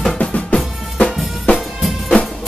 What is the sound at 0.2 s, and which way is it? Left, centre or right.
Drum, left.